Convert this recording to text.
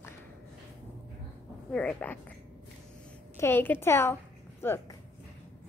Be right back. Okay, you could tell. Look.